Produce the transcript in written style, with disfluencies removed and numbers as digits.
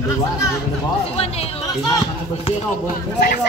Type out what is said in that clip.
Number 1, give me the ball. Pinasa number 0, Montero.